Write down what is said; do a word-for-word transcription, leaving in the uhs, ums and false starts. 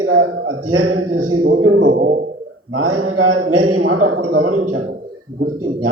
అధ్యయనం చేసే రోజుల్లో నాయన గారు, నేను ఈ మాట అప్పుడు గమనించాను, గుర్తు.